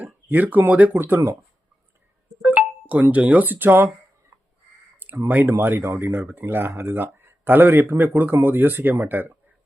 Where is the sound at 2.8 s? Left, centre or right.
Right.